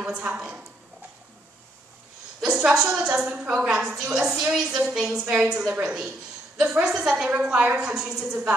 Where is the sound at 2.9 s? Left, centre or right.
Centre.